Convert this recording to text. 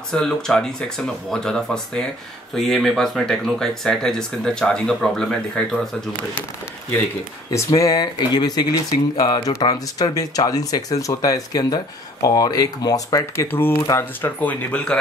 अक्सर लोग charging section में बहुत ज़्यादा फंसते हैं। तो ये मेरे पास में टेक्नो का एक सेट है जिसके अंदर चार्जिंग का प्रॉब्लम है। दिखाई थोड़ा सा जूम करके, ये देखिए, इसमें ये बेसिकली जो transistor based charging sections होता है इसके अंदर, और एक मॉसफेट के थ्रू ट्रांजिस्टर को इनेबल करा।